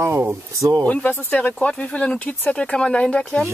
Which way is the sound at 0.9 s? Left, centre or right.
Left.